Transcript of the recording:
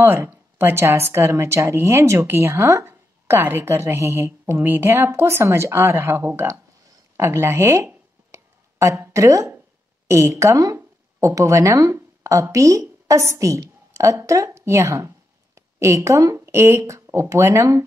और 50 कर्मचारी हैं जो कि यहाँ कार्य कर रहे हैं। उम्मीद है आपको समझ आ रहा होगा। अगला है अत्र एकम उपवनम अपि अस्ति। अत्र यहाँ, एकम एक, उपवनम।